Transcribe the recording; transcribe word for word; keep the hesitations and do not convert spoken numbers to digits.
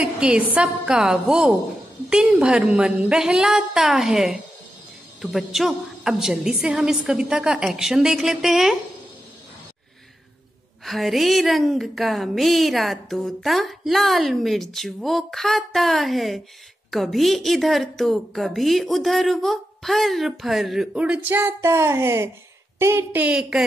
के सबका वो दिन भर मन बहलाता है। तो बच्चों, अब जल्दी से हम इस कविता का एक्शन देख लेते हैं। हरे रंग का मेरा तोता लाल मिर्च वो खाता है, कभी इधर तो कभी उधर वो फर फर उड़ जाता है। टे टे कर।